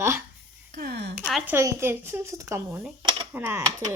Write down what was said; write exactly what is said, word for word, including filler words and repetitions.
카. 아, 저 이제 순서도 까먹네. 하나, 둘.